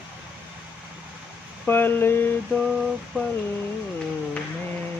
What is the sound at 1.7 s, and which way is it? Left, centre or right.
Speech, left.